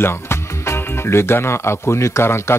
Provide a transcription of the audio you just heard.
Le Ghana a connu 44